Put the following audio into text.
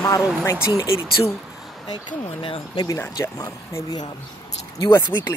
Model 1982. Like, come on now. Maybe not Jet Model. Maybe U.S. Weekly.